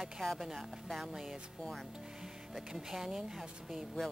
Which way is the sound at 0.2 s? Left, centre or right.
Centre.